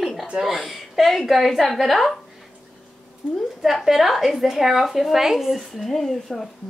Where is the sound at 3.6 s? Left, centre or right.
Centre.